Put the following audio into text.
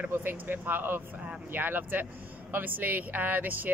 Incredible thing to be a part of. Yeah, I loved it. Obviously, this year.